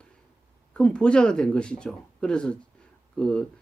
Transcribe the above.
그럼 부자가 된 것이죠. 그래서 그